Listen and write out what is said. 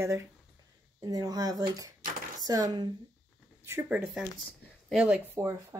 And then I'll have like some trooper defense. They have like 4 or 5.